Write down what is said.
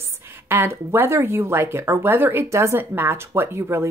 And whether you like it or whether it doesn't match what you really